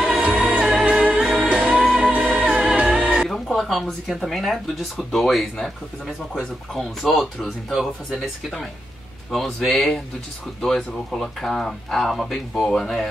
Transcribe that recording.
E vamos colocar uma musiquinha também, né, do disco 2, né? Porque eu fiz a mesma coisa com os outros, então eu vou fazer nesse aqui também. Vamos ver, do disco 2 eu vou colocar, ah, uma bem boa, né?